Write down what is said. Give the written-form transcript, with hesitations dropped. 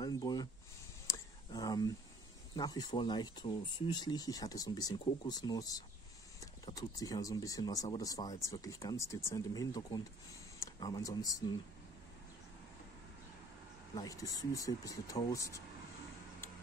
Bull. Nach wie vor leicht so süßlich. Ich hatte so ein bisschen Kokosnuss. Da tut sich ja so ein bisschen was, aber das war jetzt wirklich ganz dezent im Hintergrund. Ansonsten leichte Süße, ein bisschen Toast.